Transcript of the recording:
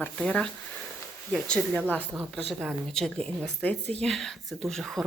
Квартира чи для власного проживання, чи для інвестиції. Це дуже хороша.